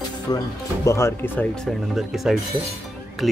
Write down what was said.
Front बाहर की side से एंड अंदर की साइड से।